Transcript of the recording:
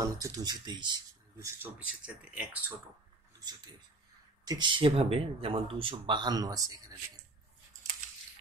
হচ্ছে 223, 224-এর চাইতে এক ছোট 223। ঠিক সেভাবে যেমন 252 আছে এখানে দেখেন।